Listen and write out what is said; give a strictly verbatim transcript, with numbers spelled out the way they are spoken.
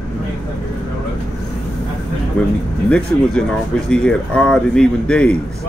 When Nixon was in office, he had odd and even days.